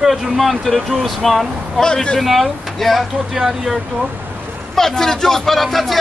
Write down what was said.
Virgin Monty the Juice Man, original. Yeah. 30 odd year too. Monty the Juice Man, 30.